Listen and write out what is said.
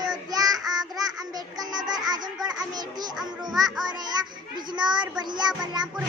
Ayodhya, Agra, Ambedkar Nagar, Azamgarh, Amethi, Amroha, Auraiya, Bijnor, Ballia, Balrampur.